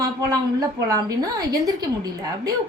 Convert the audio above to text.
போகலாம், உள்ளே போகலாம் அப்படின்னா எந்திரிக்க முடியல. அப்படியே.